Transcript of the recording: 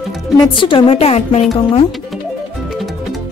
Next tomato add பண்ணிக்கோங்க.